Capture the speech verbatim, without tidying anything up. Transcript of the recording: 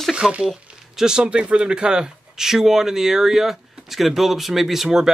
Just a couple, just something for them to kind of chew on in the area. It's gonna build up some, maybe some more